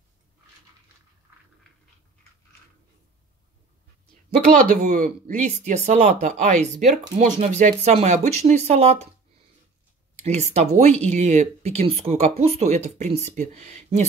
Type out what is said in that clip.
Выкладываю листья салата айсберг. Можно взять самый обычный салат, листовой или пекинскую капусту. Это, в принципе, не